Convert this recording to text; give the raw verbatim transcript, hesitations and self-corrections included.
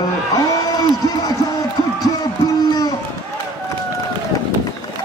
Oh, he's directed. Could you believe?